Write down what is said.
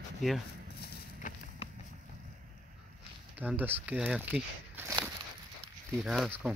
Yeah. Tantas que hay aquí tiradas con.